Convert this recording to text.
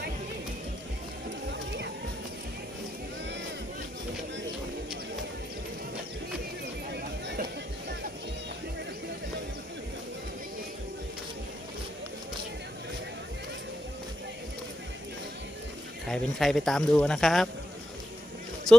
ใครเป็นใครไปตามดูนะครับ